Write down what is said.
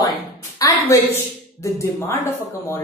Point at which the demand of a commodity.